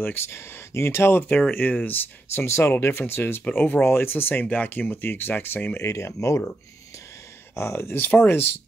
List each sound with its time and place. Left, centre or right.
0.0 s speech: left
1.5 s speech: left
2.3 s speech: left
3.5 s speech: left
5.8 s speech: left
7.5 s speech: left
8.0 s speech: left